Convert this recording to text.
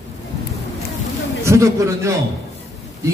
수도권은요.